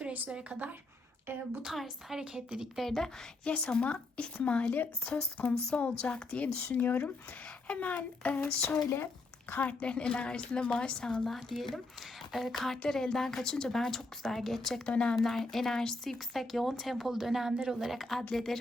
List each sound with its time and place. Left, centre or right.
0.3 s a woman's voice: centre
1.3 s speech: right
1.6 s speech: centre
2.2 s a woman's voice: centre
2.7 s speech: centre
3.4 s a child's voice: left; by 14.8 s centre
14.8 s a child's voice: centre
15.1 s a woman's voice: centre